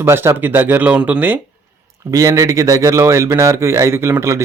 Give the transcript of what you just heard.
Bus స్టాప్కి దగ్గరలో ఉంటుంది. B N రెడ్డికి దగ్గరలో, ఎల్బీనగర్కి 5 కిలోమీటర్ల.